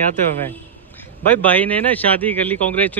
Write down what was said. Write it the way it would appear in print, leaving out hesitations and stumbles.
आते हो मैं भाई ने ना शादी कर ली, कॉन्ग्रेचुलेशन।